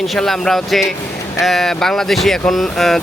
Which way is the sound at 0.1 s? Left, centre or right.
Centre.